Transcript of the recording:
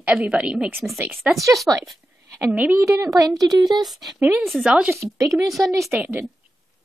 Everybody makes mistakes. That's just life. And maybe you didn't plan to do this. Maybe this is all just a big misunderstanding.